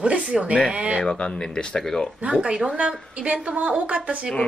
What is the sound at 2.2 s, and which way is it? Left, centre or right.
A woman's voice, right.